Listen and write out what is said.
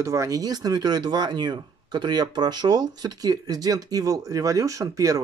Единственную Metroidvania, которую я прошел, все-таки Resident Evil Revelations 1.